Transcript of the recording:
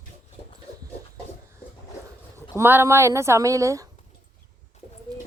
குமாரம்மா என்ன சமையல்?